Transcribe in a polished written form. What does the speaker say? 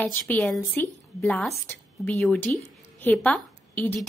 HPLC, blast, BOD, HEPA, EDTA।